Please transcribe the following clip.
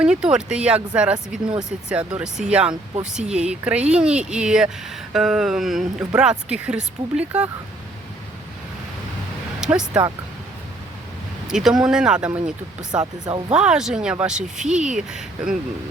Моніторте, як зараз відносяться до росіян по всієї країні і в братських республіках. Ось так. І тому не треба мені тут писати зауваження, ваші фі.